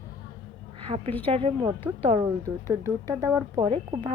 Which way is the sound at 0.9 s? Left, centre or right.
Right.